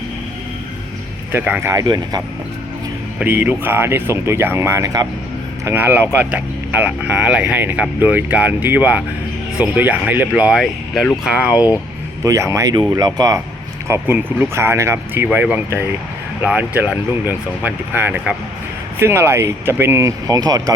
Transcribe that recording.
เสื้อกลางท้ายด้วยนะครับ พอดีลูกค้าได้ส่งตัวอย่างมานะครับ ทางร้านเราก็จัดหาอะไรให้นะครับ โดยการที่ว่าส่งตัวอย่างให้เรียบร้อย แล้วลูกค้าเอาตัวอย่างมาให้ดู เราก็ขอบคุณคุณลูกค้านะครับ ที่ไว้วางใจร้านจรัญรุ่งเรือง 2015 นะครับ ซึ่งอะไรจะเป็นของถอดเก่า